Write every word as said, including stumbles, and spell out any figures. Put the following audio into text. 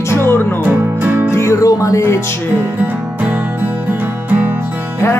Giorno di Roma Lecce. Era